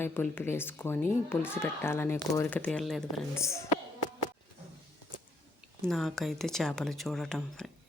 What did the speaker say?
పులుపు వేసుకొని పులుసు పెట్టాలనే కోరిక తీరలేదు ఫ్రెండ్స్. నాకైతే చేపలు చూడటం.